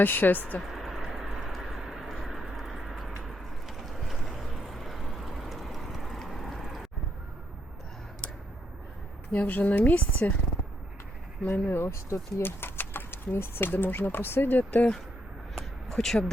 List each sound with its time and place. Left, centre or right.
0.0 s speech: left
0.6 s a sound: centre
3.2 s vehicle: centre
9.3 s speech: left
11.5 s speech: left
11.8 s speech: left
15.5 s a sound: centre